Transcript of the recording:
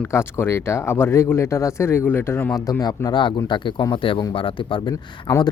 কাজ করে এটা। আবার রেগুলেটর আছে, রেগুলেটরের মাধ্যমে আপনারা আগুনটাকে কমাতে এবং বাড়াতে পারবেন। আমাদের।